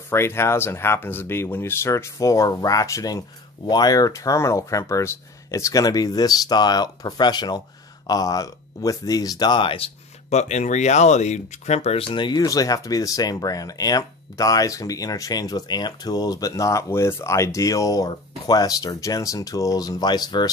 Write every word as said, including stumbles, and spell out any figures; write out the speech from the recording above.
Freight has, and happens to be when you search for ratcheting wire terminal crimpers, it's gonna be this style professional uh, with these dies. But in reality, crimpers, and they usually have to be the same brand. A M P dies can be interchanged with A M P tools, but not with Ideal or Quest or Jensen tools and vice versa.